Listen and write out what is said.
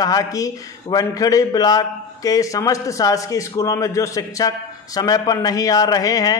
कहा कि बनखेड़ी ब्लॉक के समस्त शासकीय स्कूलों में जो शिक्षक समय पर नहीं आ रहे हैं।